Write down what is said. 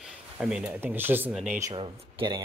I mean, I think it's just in the nature of getting